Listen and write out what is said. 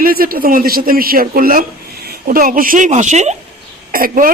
ফার্টিলাইজারটা তোমাদের সাথে আমি শেয়ার করলাম, ওটা অবশ্যই মাসে একবার।